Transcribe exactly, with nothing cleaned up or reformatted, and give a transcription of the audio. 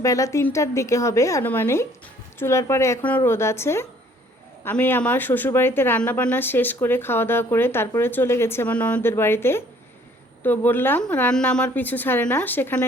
বেলা তিনটার দিকে হবে আনুমানিক। চুলার পাড়ে এখনও রোদ আছে। আমি আমার শ্বশুরবাড়িতে রান্নাবান্না শেষ করে খাওয়া দাওয়া করে তারপরে চলে গেছি আমার ননদের বাড়িতে। তো বললাম রান্না আমার পিছু ছাড়ে না, সেখানে।